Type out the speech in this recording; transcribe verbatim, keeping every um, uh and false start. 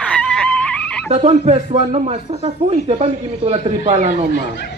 That one first one no ma saka four inte ba mi kimi tola tripala no ma.